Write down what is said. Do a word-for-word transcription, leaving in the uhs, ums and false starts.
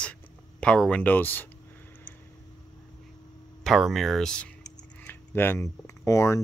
Power windows, power mirrors, then orange.